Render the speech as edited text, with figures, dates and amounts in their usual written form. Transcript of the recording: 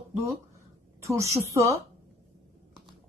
Turşusu.